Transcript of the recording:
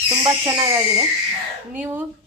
ತುಂಬ ಚೆನ್ನಾಗಾಗಿದೆ. ನೀವು.